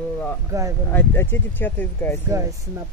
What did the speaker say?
Гайворон. А те девчата из Гайсина. Гайсина.